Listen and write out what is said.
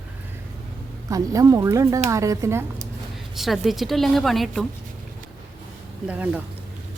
നല്ല മുള്ളുണ്ട് നാരകത്തിന്, ശ്രദ്ധിച്ചിട്ടില്ലെങ്കിൽ പണി കിട്ടും. എന്താ കണ്ടോ?